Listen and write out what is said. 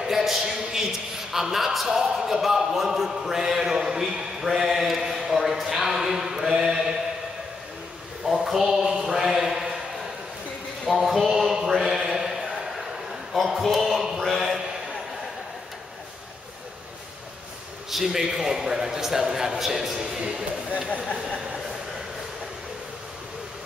That you eat. I'm not talking about Wonder Bread or wheat bread or Italian bread or cornbread or cornbread or cornbread. She made cornbread. I just haven't had a chance to eat it yet.